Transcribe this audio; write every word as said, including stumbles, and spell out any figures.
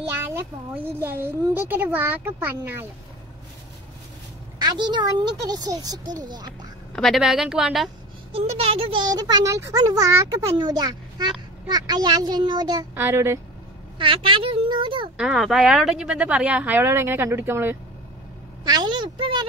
അയാളെ പോയില്ല, എന്തൊക്കെ വാക്ക് പറഞ്ഞാലും അതിനൊന്നിക്കത് ശേഷിക്കില്ല. അപ്പൊ എന്റെ ബാഗ് എനിക്ക് വേണ്ട. എന്റെ ബാഗ് വേറെ പറഞ്ഞാൽ ഒന്ന് വാക്ക് പറഞ്ഞൂടാ അയാളോട്. ആരോട്? ആൾക്കാരോട്. ആ, അപ്പൊ അയാളോട് ഇനിയിപ്പോ എന്താ പറയാ? അയാളോട് എങ്ങനെ കണ്ടുപിടിക്കാം നമ്മള്? അയാൾ ഇപ്പൊ.